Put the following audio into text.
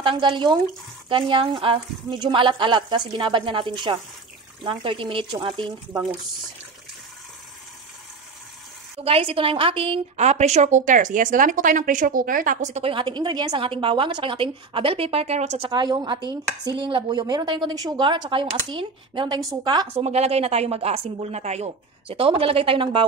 Tanggal yung kanyang medyo maalat-alat kasi binabad na natin siya ng 30 minutes yung ating bangus. So guys, ito na yung ating pressure cooker. Yes, gagamit po tayo ng pressure cooker. Tapos ito po yung ating ingredients, ang ating bawang, at saka yung ating bell pepper, carrots, at saka yung ating siling labuyo. Meron tayong konting sugar, at saka yung asin. Meron tayong suka. So maglalagay na tayo, mag-a-assemble na tayo. So ito, maglalagay tayo ng bawang.